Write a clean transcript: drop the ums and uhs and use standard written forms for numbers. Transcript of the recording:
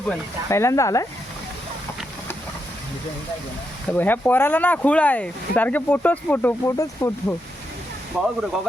पहिल्यांदा आलाय. तर ह्या पोराला ना खूळ आहे, सारखे फोटोच फोटो, फोटोच फोटो.